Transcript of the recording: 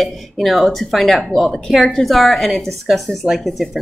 You know, to find out who all the characters are, and it discusses like the different